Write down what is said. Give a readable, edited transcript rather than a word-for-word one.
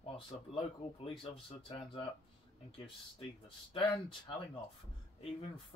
Whilst the local police officer turns up and gives Steve a stern telling off, even